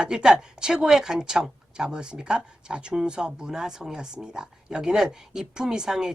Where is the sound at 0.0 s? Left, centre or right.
Centre.